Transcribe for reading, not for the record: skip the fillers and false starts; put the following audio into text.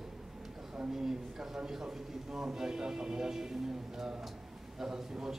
ככה אני חוויתי את נועם, זו הייתה החוויה שלי ממנו, זו אחת הסיבות.